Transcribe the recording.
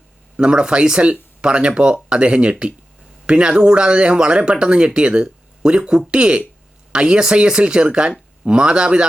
നമ്മുടെ ഫൈസൽ പറഞ്ഞപ്പോൾ അദ്ദേഹം ഞെട്ടി. പിന്നെ അതുകൂടാതെ അദ്ദേഹം വളരെ പെട്ടെന്ന് ഞെട്ടിയത്, ഒരു കുട്ടിയെ ISISൽ ചേർക്കാൻ മാതാപിതാക്കൾ.